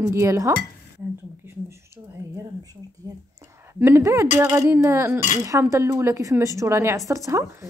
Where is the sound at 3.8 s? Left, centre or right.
Right.